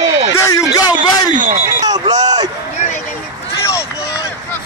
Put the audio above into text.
There you go, baby.